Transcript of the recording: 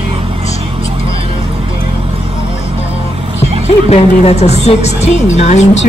Okay, Brandy, that's a 16.92.